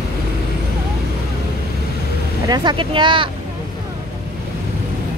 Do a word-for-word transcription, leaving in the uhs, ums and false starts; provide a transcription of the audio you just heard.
Ada yang sakit nggak?